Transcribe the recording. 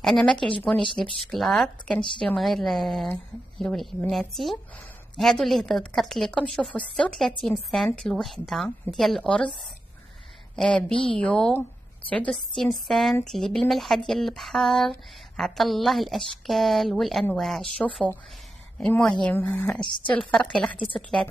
أنا ما كيعجبونيش اللي بالشكلاط، كنشريهم غير لبناتي. هادو اللي ذكرت لكم، شوفوا 36 سنت الوحدة ديال الأرز bio، 69 سنت اللي بالملحه ديال البحر. عطى الله الاشكال والانواع. شوفوا المهم شفتوا الفرق الا خديتو ثلاثة.